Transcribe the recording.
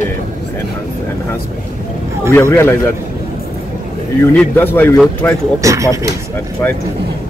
Enhancement. We have realized that you need, that's why we try to open pathways and try to